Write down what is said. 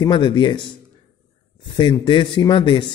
De 10. Centésima de